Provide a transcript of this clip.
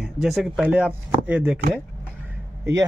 जैसे कि पहले आप ये देख लें, ये।